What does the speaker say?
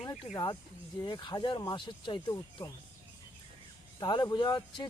একটি রাত যে 1000 মাসের চাইতে উত্তম। তাহলে বোঝা যাচ্ছে।